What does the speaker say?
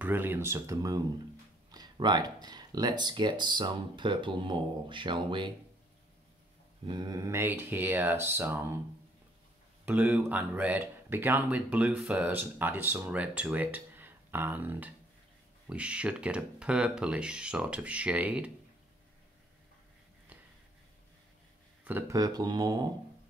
Brilliance of the moon. Right, let's get some purple maw, shall we? Made here some blue and red. Began with blue first and added some red to it, and we should get a purplish sort of shade for the purple maw.